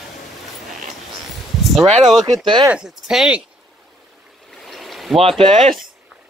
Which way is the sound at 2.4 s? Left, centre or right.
Right.